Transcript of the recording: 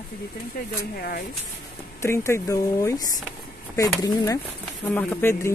De R$ 32. 32. Pedrinho, né? A marca Pedrinho.